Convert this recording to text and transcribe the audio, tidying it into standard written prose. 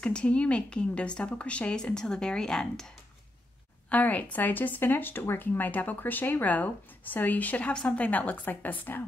Continue making those double crochets until the very end. All right, so I just finished working my double crochet row, so you should have something that looks like this now.